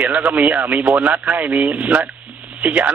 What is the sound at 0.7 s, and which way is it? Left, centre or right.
Speech, right.